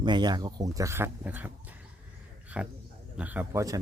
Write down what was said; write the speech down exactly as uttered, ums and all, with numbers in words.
แม่ย่าก็คงจะคัดนะครับ คัดนะครับ เพราะฉะ